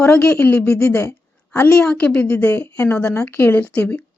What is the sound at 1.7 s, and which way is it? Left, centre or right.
Speech, centre.